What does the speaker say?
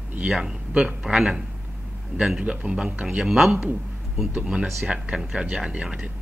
yang berperanan dan juga pembangkang yang mampu untuk menasihatkan kerajaan yang ada.